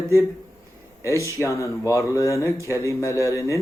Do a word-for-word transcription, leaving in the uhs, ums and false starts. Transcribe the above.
Edip eşyanın varlığını kelimelerinin.